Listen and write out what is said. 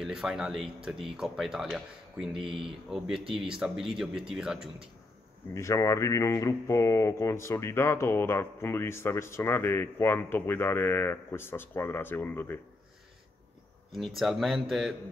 Le Final Eight di Coppa Italia, quindi obiettivi stabiliti, obiettivi raggiunti. Diciamo, arrivi in un gruppo consolidato dal punto di vista personale, quanto puoi dare a questa squadra secondo te? Inizialmente